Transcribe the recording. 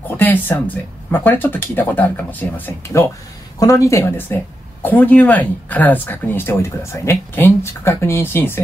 固定資産税。これちょっと聞いたことあるかもしれませんけど、この2点はですね、購入前に必ず確認しておいてくださいね。建築確認申請。